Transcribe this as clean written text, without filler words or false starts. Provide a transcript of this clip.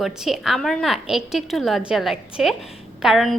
করছি। আমার না একটু একটু লজ্জা লাগছে, কারণ।